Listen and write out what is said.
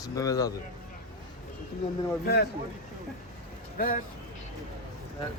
Mehmet abi. Ver. Ver.